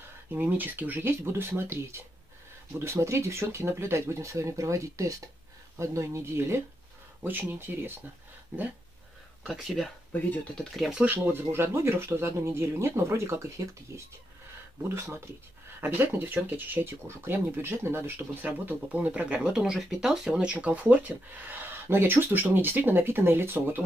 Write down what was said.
И мимически уже есть, буду смотреть. Буду смотреть, девчонки, наблюдать. Будем с вами проводить тест одной недели. Очень интересно, да? Как себя поведет этот крем. Слышала отзывы уже от блогеров, что за одну неделю нет, но вроде как эффект есть. Буду смотреть. Обязательно, девчонки, очищайте кожу. Крем не бюджетный, надо, чтобы он сработал по полной программе. Вот он уже впитался, он очень комфортен. Но я чувствую, что у меня действительно напитанное лицо. Вот.